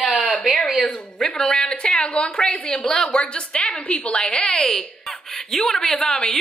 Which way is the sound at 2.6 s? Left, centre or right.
Centre.